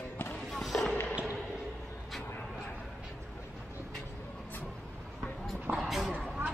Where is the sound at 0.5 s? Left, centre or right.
Centre.